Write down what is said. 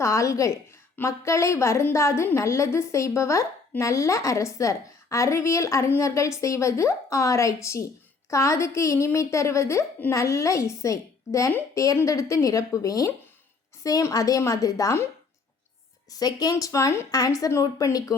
தாள்கள். மக்களை வருந்தாது நல்லது செய்பவர் நல்ல அரசர். அறிவியல் அறிஞர்கள் செய்வது ஆராய்ச்சி. காதுக்கு இனிமை தருவது நல்ல இசை. தென் தேர்ந்தெடுத்து நிரப்புவேன். சேம் அதே மாதிரி தான். Second one answer note பண்ணிக்கோ.